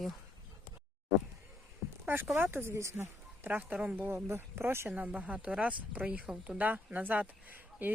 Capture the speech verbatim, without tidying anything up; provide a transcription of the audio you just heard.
Важковато, звісно. Трактором було б проще набагато, раз проїхав туди, назад. І.